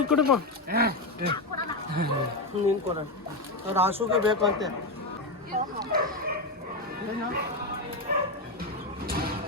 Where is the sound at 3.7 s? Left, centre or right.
Centre.